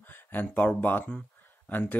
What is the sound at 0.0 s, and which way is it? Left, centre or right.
Speech, left.